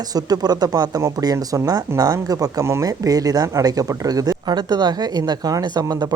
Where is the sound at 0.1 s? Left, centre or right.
Right.